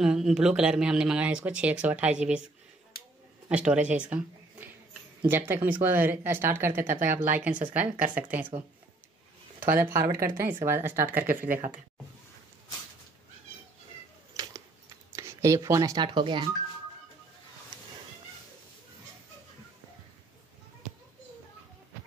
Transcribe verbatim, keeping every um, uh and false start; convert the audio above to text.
Blue colour में हमने मंगाया है इसको, छः एक सौ अट्ठाईस G B storage है इसका। जब तक हम इसको स्टार्ट करते हैं तब तक आप like and subscribe कर सकते हैं। इसको थोड़ा देर फॉरवर्ड करते हैं, इसके बाद स्टार्ट करके फिर दिखाते हैं। ये फ़ोन स्टार्ट हो गया है।